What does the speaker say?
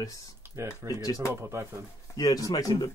This. Yeah, it's really good. I've got to put both of them. Yeah, it just makes it look.